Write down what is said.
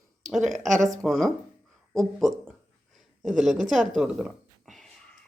ഒരു അര സ്പൂണ് ഉപ്പ് ഇതിലേക്ക് ചേർത്ത് കൊടുക്കണം.